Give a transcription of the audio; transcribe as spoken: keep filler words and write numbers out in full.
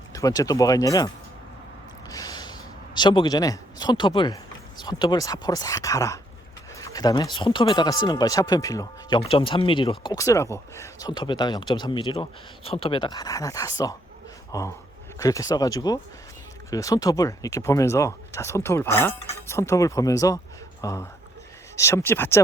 두 번째 또 뭐가 있냐면 시험 보기 전에 손톱을 손톱을 사포로 싹 갈아. 그 다음에 손톱에다가 쓰는 거야. 샤프연필로 영 점 삼 밀리미터로 꼭 쓰라고. 손톱에다가 영 점 삼 밀리미터로 손톱에다가 하나하나 다 써. 어, 그렇게 써가지고 그 손톱을 이렇게 보면서, 자, 손톱을 봐. 손톱을 보면서 어, 시험지 받자.